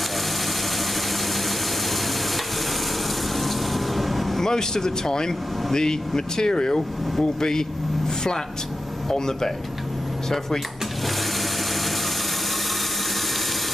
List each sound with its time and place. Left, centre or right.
3.3 s vehicle: centre
4.4 s speech: centre
9.1 s speech: centre